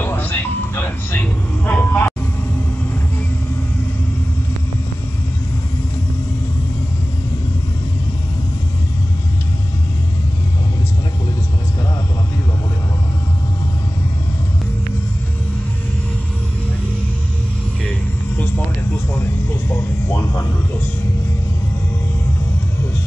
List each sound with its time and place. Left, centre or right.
0.0 s a sound: left
1.7 s vehicle: centre
18.4 s music: left